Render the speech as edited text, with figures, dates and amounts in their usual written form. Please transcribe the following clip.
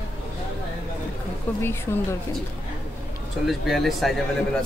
খুবই সুন্দর কিন্তু। 40-42 সাইজ অ্যাভেলেবেল আছে।